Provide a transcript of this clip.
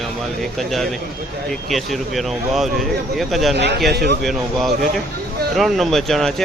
આ માલ 1081 રૂપિયાનો ભાવ છે. 1081 રૂપિયાનો ભાવ છે. 3 નંબર ચણા છે.